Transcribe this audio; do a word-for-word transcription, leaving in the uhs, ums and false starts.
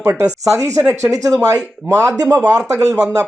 സതീശനെ ക്ഷണിച്ചതുമായി മാധ്യമ വാർത്തകളിൽ വന്ന.